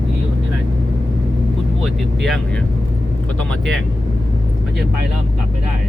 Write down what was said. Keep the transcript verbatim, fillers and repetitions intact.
ที่ที่อะไร ผู้ป่วยติดเตียงเนี่ย ก็ต้องมาแจ้ง ไม่ใช่ไปแล้วกลับไม่ได้